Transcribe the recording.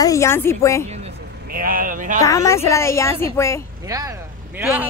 La de Yancy, pues. Mira, mira. Cama, es la de Yancy, pues. Mira, mira.